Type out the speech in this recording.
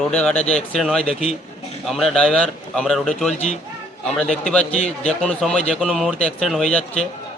রোডে ঘাটে যে অ্যাক্সিডেন্ট হয় দেখি, আমরা ড্রাইভার, আমরা রোডে চলছি, আমরা দেখতে পাচ্ছি যে কোনো সময় যে কোনো মুহূর্তে অ্যাক্সিডেন্ট হয়ে যাচ্ছে।